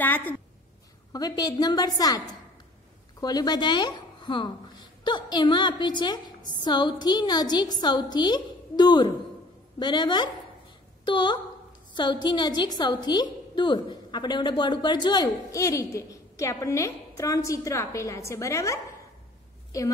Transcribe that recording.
7. હવે page number 7 ખોલ્યું બધાએ? હા, તો એમાં આપ્યું છે સૌથી નજીક સૌથી દૂર, બરાબર? તો સૌથી નજીક સૌથી દૂર આપણે બોર્ડ ઉપર જોયું એ રીતે કે આપણને ત્રણ ચિત્રો આપેલા છે, બરાબર? એમાં.